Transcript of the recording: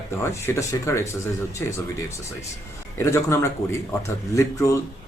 হয়, সেটা শেখার এক্সারসাইজ হচ্ছে এসওভিডি এক্সারসাইজ। এটা যখন আমরা করি, অর্থাৎ লিপ রোল।